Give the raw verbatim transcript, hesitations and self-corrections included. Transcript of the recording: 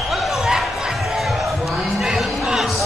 Brian Williams.